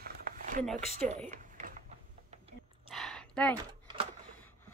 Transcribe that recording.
The next day. Dang.